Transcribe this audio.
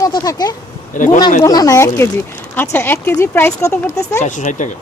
মতো থাকে? গোনা না, 1 কেজি। আচ্ছা, 1 কেজি প্রাইস কত পড়তেছে? 460 টাকা।